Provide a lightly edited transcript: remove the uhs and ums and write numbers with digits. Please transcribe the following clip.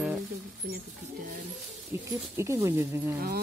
Punya Bu Bidan. Iki nggo jenengan.